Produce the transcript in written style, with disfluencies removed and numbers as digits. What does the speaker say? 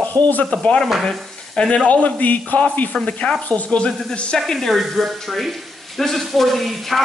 Holes at the bottom of it, and then all of the coffee from the capsules goes into this secondary drip tray. This is for the